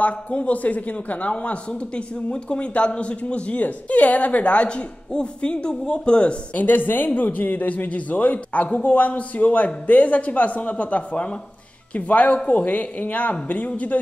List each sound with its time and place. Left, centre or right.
0.0 s speech: left
6.6 s speech: left